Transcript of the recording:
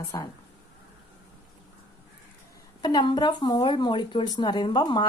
ആണ്. അപ്പൊ number of mole molecules എന്ന് പറയുമ്പോൾ.